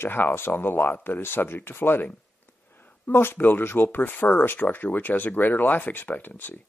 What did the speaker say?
A house on the lot that is subject to flooding. Most builders will prefer a structure which has a greater life expectancy.